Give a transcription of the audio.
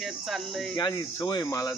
चाललंय. ती आधी सवय मला.